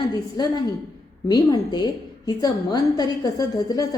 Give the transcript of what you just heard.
दिसलं नाही. मी म्हणते, हिचं मन तरी कसं धजलं.